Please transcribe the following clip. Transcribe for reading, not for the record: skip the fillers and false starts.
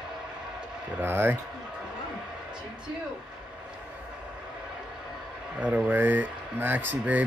Good eye. 2-2. Right away, Maxie baby.